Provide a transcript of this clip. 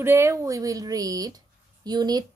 Today we will read Unit